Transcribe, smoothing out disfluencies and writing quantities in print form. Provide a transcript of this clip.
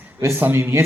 Ve samimiyet.